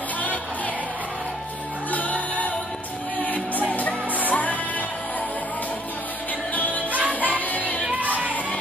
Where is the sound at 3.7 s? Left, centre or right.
Left.